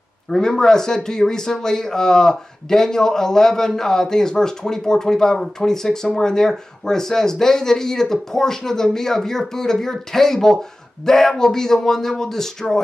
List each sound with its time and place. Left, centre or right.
0.3 s speech: centre